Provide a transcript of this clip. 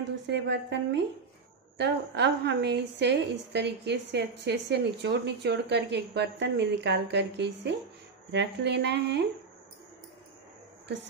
दूसरे बर्तन में। तो अब हमें इसे इस तरीके से अच्छे से निचोड़ निचोड़ करके एक बर्तन में निकाल करके इसे रख लेना है। तो।